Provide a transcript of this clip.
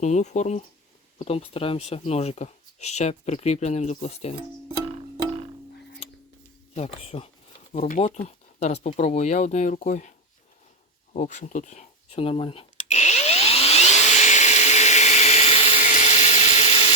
Основну форму, потім постараємося ножика ще прикріпленим до пластини. Так, все, в роботу. Зараз попробую я однією рукою. В общем, тут все нормально.